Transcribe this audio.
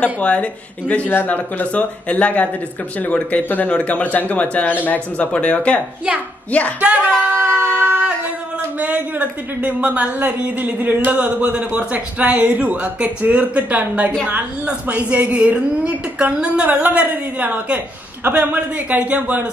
പോയാൽ ഇംഗ്ലീഷ് ഇല്ലാതെ നടക്കില്ല. സോ എല്ലാ കാര്യത്തിലും ഡിസ്ക്രിപ്ഷനിൽ കൊടുക്കുക, ഇപ്പൊ തന്നെ കൊടുക്കുക. നമ്മൾ ചങ്ക് മച്ചാനാണ്, മാക്സിമം സപ്പോർട്ട് ചെയ്യുക. ഓക്കെ, നമ്മളെ മാഗി എടുത്തിട്ടുണ്ട്. ഇമ്മ നല്ല രീതിയിൽ ഇതിലുള്ളതും അതുപോലെ തന്നെ കുറച്ച് എക്സ്ട്രാ എരു ഒക്കെ ചേർത്തിട്ടാണ് ഉണ്ടാക്കി. നല്ല സ്പൈസി ആയി എറിഞ്ഞിട്ട് കണ്ണിന്ന് വെള്ളം വരുന്ന രീതിയിലാണ്. ഓക്കെ, അപ്പൊ നമ്മളിത് കഴിക്കാൻ പോവാണ്.